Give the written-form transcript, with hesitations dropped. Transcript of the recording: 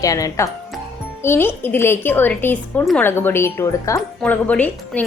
കേട്ടോ. ഇനി ഇതിലേക്ക് 1 ടീസ്പൂൺ മുളക് പൊടി ഇട്ട് കൊടുക്കാം. മുളക് പൊടി.